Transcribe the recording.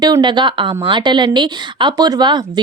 ఉండగా ఆ మాటలన్నీ అపూర్వ.